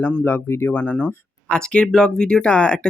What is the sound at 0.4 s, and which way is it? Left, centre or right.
Speech, left.